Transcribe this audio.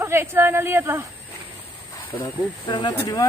Pakai celana, lihatlah. Celanaku? Celanaku di mana?